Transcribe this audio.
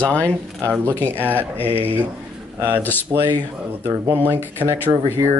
Design, looking at a display, the OneLink connector over here.